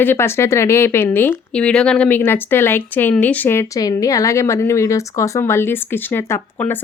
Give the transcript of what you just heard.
పచ్చడి అయితే రెడీ అయిపోయింది. ఈ వీడియో కనుక మీకు నచ్చితే లైక్ చేయండి, షేర్ చేయండి. అలాగే మరిన్ని వీడియోస్ కోసం వల్లీస్ కిచెన్ తప్పకుండా.